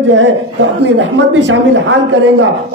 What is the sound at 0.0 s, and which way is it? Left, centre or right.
A man's voice, right.